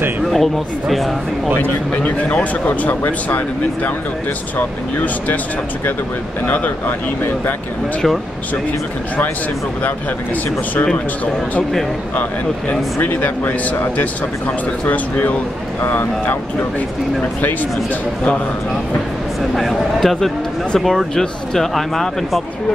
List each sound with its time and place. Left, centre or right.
0.3 s speech: centre
1.6 s speech: left
6.4 s speech: left
12.2 s speech: left
19.5 s speech: centre